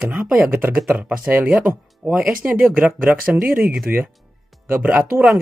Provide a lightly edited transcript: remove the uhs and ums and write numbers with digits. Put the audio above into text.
Kenapa ya getar-getar? Pas saya lihat, oh, OIS-nya dia gerak-gerak sendiri gitu ya. Gak beraturan.